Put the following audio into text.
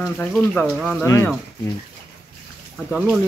Ntxhais nkauj ntxawm no ntawd na yom. Cov luaj li.